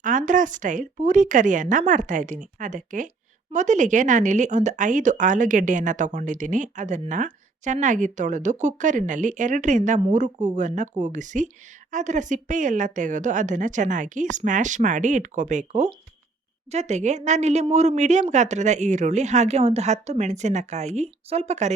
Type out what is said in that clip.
Andhra style puri ಕರಿಯನ್ನು ಮಾಡ್ತಾಯಿದ್ದೀನಿ. ಅದಕ್ಕೆ ಮೊದಲಿಗೆ ನಾನಿಲ್ಲಿ ಒಂದು 5 ಆಲೂಗೆಡ್ಡೆಯನ್ನು ತಗೊಂಡಿದ್ದೀನಿ. ಅದನ್ನು ಚೆನ್ನಾಗಿ ತೊಳೆದು ಕುಕ್ಕರಿನಲ್ಲಿ 2ರಿಂದ 3 ಕೂಗನ್ನು ಕೂಗಿಸಿ ಅದರ ಸಿಪ್ಪೆಯೆಲ್ಲ ತೆಗೆದು ಅದನ್ನು ಚೆನ್ನಾಗಿ ಸ್ಮ್ಯಾಶ್ ಮಾಡಿ ಇಟ್ಕೋಬೇಕು. ಜೊತೆಗೆ ನಾನಿಲ್ಲಿ 3 ಮೀಡಿಯಮ್ ಗಾತ್ರದ ಈರುಳ್ಳಿ ಹಾಗೆ ಒಂದು 10 ಮೆಣಸಿನಕಾಯಿ, ಸ್ವಲ್ಪ.